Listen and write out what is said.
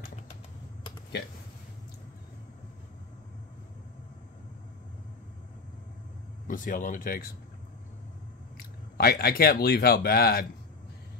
Okay. Let's see how long it takes. I can't believe how bad.